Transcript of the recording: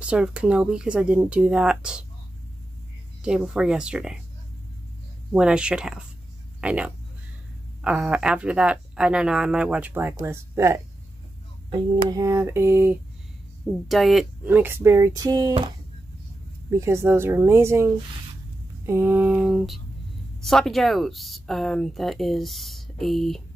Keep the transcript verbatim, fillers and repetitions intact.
Episode of Kenobi, because I didn't do that day before yesterday, when I should have. I know. Uh, after that, I don't know, I might watch Blacklist, but I'm gonna have a diet mixed berry tea, because those are amazing, and Sloppy Joes. Um, that is a